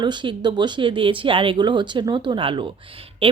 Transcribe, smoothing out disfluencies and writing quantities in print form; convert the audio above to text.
আলু সিদ্ধ বসিয়ে দিয়েছি, আর এগুলো হচ্ছে নতুন আলু।